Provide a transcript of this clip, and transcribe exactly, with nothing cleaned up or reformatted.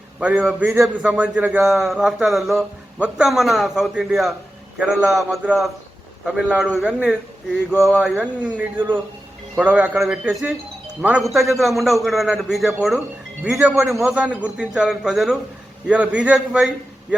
మరి బీజేపీకి సంబంధించిన గా- రాష్ట్రాలలో మొత్తం మన సౌత్ ఇండియా, కేరళ, మద్రాస్, తమిళనాడు, ఇవన్నీ, ఈ గోవా, ఇవన్నీ నిధులు గొడవ అక్కడ పెట్టేసి మన గుత్త చేతుల ముండ ఊరుకుంటారు అన్నట్టు బీజేపీ వాడు. బీజేపీ వాడి మోసాన్ని గుర్తించాలని ప్రజలు ఇలా బీజేపీపై.